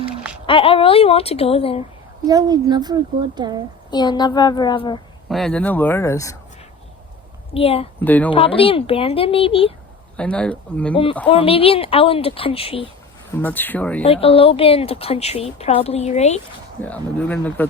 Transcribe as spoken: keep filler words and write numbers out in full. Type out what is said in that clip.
I, I really want to go there. Yeah, we never go there. Yeah, never, ever, ever. I don't know where it is. Yeah. Do you know where? Probably in Brandon, maybe? I know. Maybe, Or, or maybe in out in the country. I'm not sure. Yeah. Like a little bit in the country, probably, right? Yeah, maybe we can look at.